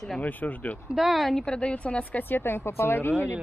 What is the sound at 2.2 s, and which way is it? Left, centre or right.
Speech, left.